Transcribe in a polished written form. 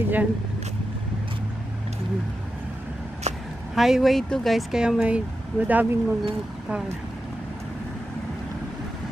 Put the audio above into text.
Dyan. Highway to guys, kaya may madaming mga car.